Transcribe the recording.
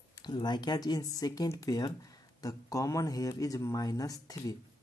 Like as in second pair, the common here is minus 3.